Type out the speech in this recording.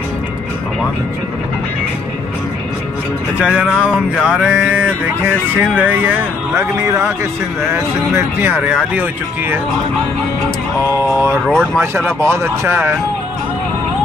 आवाज़ अच्छी। अच्छा जनाब, हम जा रहे हैं, देखें सिंध है, ये लग नहीं रहा कि सिंध है। सिंध में इतनी हरियाली हो चुकी है और रोड माशाल्लाह बहुत अच्छा है।